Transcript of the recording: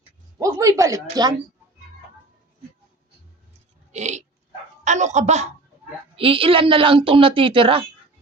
Huwag mo ibalik yan. Eh, ano ka ba? Iilan na lang itong natitira.